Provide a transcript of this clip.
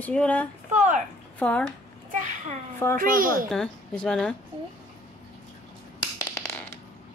You 啦。 Four. Four. 即係 Four, four, four. Huh? This one, huh?